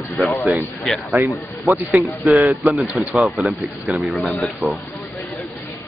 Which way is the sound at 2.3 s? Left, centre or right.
Right.